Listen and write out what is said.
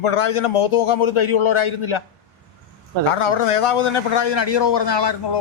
പിണറായി വിജയന്റെ മുഖത്ത് നോക്കാൻ പോലും ധൈര്യമുള്ളവരായിരുന്നില്ല. കാരണം അവരുടെ നേതാവ് തന്നെ പിണറായി വിജയൻ അടിയറവ് പറഞ്ഞ ആളായിരുന്നുള്ളൂ.